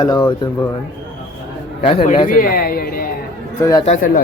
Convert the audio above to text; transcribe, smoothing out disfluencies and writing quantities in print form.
आलो इथून पण. त्या साईडला, चल या त्या साईडला.